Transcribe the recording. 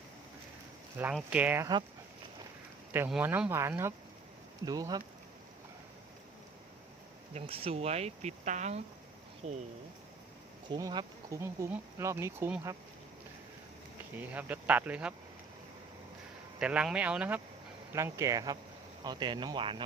รังแก่ครับ แต่หัวน้ำหวานครับ ดูครับ ยังสวยปิดตาโห คุ้มครับ คุ้มคุ้มรอบนี้คุ้มครับ โอเคครับ เดี๋ยวตัดเลยครับ แต่รังไม่เอานะครับ รังแก่ครับ เอาแต่น้ำหวานครับ